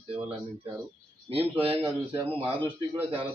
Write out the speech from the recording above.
సేవలు అందించారు. మేము స్వయంగా చూసాము. మా దృష్టికి కూడా చాలా.